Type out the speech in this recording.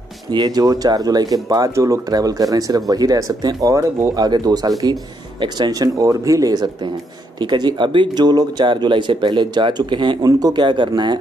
ये जो 4 जुलाई के बाद जो लोग ट्रैवल कर रहे हैं सिर्फ वही रह सकते हैं और वो आगे 2 साल की एक्सटेंशन और भी ले सकते हैं। ठीक है जी। अभी जो लोग 4 जुलाई से पहले जा चुके हैं उनको क्या करना है?